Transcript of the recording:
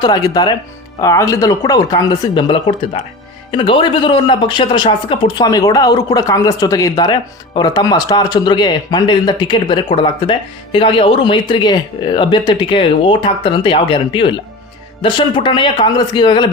ಆಗಿದ್ದಾರೆ. ಆಗ್ಲಿದ್ದಲ್ಲೂ ಕೂಡ ಅವರು ಕಾಂಗ್ರೆಸ್ಗೆ ಬೆಂಬಲ ಕೊಡ್ತಿದ್ದಾರೆ. ಇನ್ನು ಗೌರಿಬಿದನೂರಿನ ಪಕ್ಷೇತರ ಶಾಸಕ ಪುಟ್ಟಸ್ವಾಮಿಗೌಡ ಅವರು ಕೂಡ ಕಾಂಗ್ರೆಸ್ ಜೊತೆಗೆ ಇದ್ದಾರೆ. ಅವರ ತಮ್ಮ ಸ್ಟಾರ್ ಚಂದ್ರುಗೆ ಮಂಡ್ಯದಿಂದ ಟಿಕೆಟ್ ಬೇರೆ ಕೊಡಲಾಗ್ತಿದೆ. ಹೀಗಾಗಿ ಅವರು ಮೈತ್ರಿಗೆ ಅಭ್ಯರ್ಥಿ ಟಿಕೆಟ್ ಓಟ್ ಹಾಕ್ತಾರಂತ ಯಾವ ಗ್ಯಾರಂಟಿಯೂ ಇಲ್ಲ. ದರ್ಶನ್ ಪುಟ್ಟಣ್ಣಯ್ಯ ಕಾಂಗ್ರೆಸ್ಗೆ ಈಗಾಗಲೇ.